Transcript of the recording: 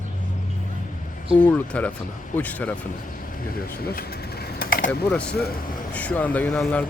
Uğurlu tarafını, uç tarafını görüyorsunuz. Burası şu anda Yunanlar.